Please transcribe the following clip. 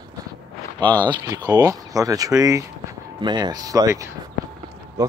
Wow, that's pretty cool. Look at tree. Man, it's like, look.